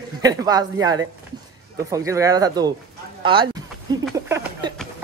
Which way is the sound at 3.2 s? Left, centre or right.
Centre.